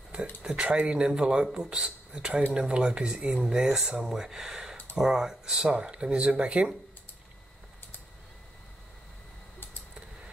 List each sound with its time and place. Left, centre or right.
0.4 s a man's voice: right